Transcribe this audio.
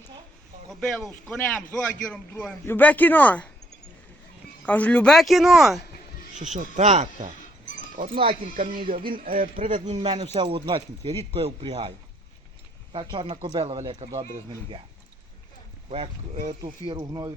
Кобилу з конем, з огіром другим. Любе кіно. Кажу, любе кіно. Що, тата? Однокінка мені йде. Він привик, він в мене все у однокінці, рідко я впрягаю. Та чорна кобила велика добре з ним йде. Бо як ту фіру гною.